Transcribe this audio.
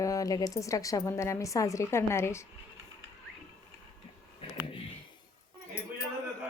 लगेचच रक्षाबंधन आम्ही साजरी करणार आहे.